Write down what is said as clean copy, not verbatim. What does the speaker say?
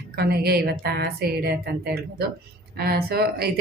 ಕೊನೆಗೆ ಇವತ್ತು ಆಸೆ ಈಡೇರ್ತು ಅಂತ ಹೇಳ್ಬೋದು. ಸೊ.